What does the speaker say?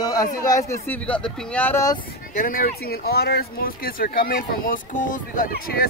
As you guys can see, we got the piñatas, getting everything in order. Most kids are coming from most schools. We got the chairs.